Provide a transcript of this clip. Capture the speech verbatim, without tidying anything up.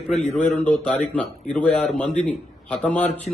April ఇరవై రెండవ తారీఖున ఇరవై ఆరు మందిని హతమార్చిన.